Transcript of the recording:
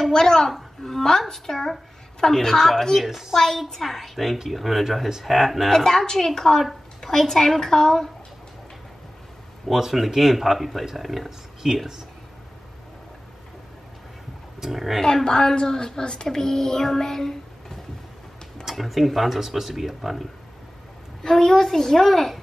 Literal monster from Poppy Playtime. Thank you. I'm going to draw his hat now. It's actually called Playtime Co. Well, it's from the game Poppy Playtime, yes. He is. All right. And Bonzo is supposed to be human. I think Bonzo's supposed to be a bunny. No, he was a human.